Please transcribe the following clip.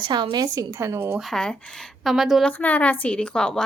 ชาวเมษสิงห์ธนูค่ะ เรามาดูลัคนาราศีดีกว่าว่า